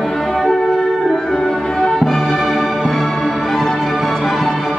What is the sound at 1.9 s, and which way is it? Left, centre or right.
Music, centre.